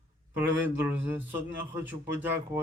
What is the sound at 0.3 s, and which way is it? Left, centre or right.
A man's voice, centre.